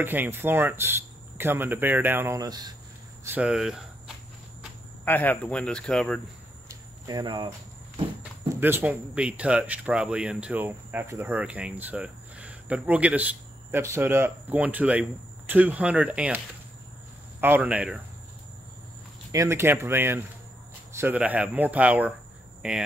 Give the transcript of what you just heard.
Hurricane Florence coming to bear down on us, so I have the windows covered, and this won't be touched probably until after the hurricane. So, but we'll get this episode up going to a 200 amp alternator in the camper van so that I have more power and